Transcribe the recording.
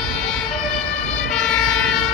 (no speech)